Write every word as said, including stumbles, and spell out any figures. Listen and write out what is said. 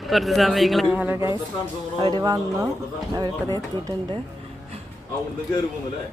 കുറച്ച് സമയങ്ങൾ. Hello guys, അവർ വന്നു, അവരിപ്പോൾ എത്തിയിട്ടുണ്ട്. അവിടുന്ന് കയറി പോന്നല്ലേ?